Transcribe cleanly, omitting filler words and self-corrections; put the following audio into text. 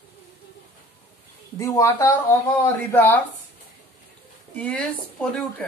The water of our rivers is polluted.